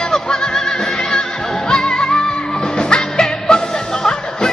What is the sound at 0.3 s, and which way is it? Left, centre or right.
Music, left.